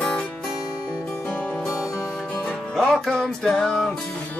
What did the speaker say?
It all comes down to